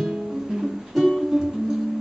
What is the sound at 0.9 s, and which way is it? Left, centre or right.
Music, centre.